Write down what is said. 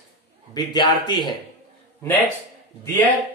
विद्यार्थी हैं। Next, there.